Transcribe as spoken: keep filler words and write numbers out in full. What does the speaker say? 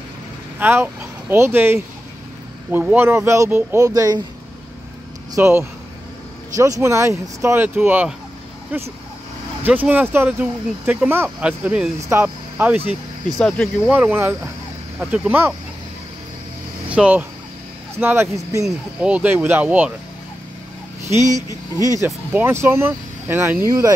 Out all day with water available all day. So just when I started to, uh, just, just when I started to take him out, I, I mean, he stopped. Obviously, he started drinking water when I, I took him out. So it's not like he's been all day without water. He, he's a barnstormer, and I knew that.